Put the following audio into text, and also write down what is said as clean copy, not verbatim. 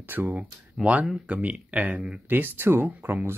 to one gamete, and these two chromosomes